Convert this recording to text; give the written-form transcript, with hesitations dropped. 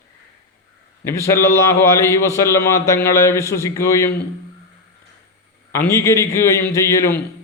നബി സല്ലല്ലാഹു അലൈഹി വസല്ലമ തങ്ങളെ വിശ്വസിക്കുകയും അംഗീകരിക്കുകയും ചെയ്യലും.